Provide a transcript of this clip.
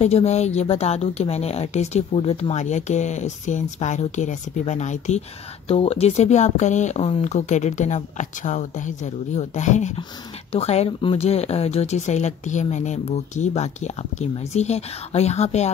जो मैं ये बता दूं कि मैंने tasty food with Maria के से इंस्पायर होकर रेसिपी बनाई थी, तो जिसे भी आप करें उनको क्रेडिट देना अच्छा होता है, ज़रूरी होता है। तो खैर मुझे जो चीज़ सही लगती है मैंने वो की, बाकी आपकी मर्ज़ी है। और यहाँ पे।